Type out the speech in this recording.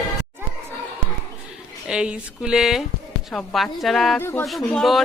এই স্কুলে সব বাচ্চারা খুব সুন্দর।